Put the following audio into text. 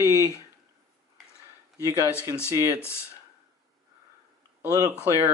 You guys can see it's a little clearer.